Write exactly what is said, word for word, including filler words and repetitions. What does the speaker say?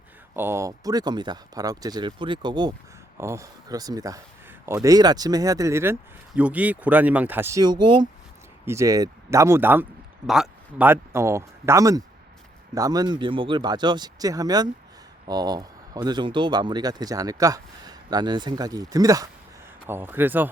어, 뿌릴 겁니다. 발화억제제를 뿌릴 거고, 어, 그렇습니다. 어, 내일 아침에 해야 될 일은 여기 고라니망 다 씌우고 이제 나무 남, 마, 마, 어, 남은 남은 묘목을 마저 식재하면 어, 어느 정도 마무리가 되지 않을까라는 생각이 듭니다. 어, 그래서.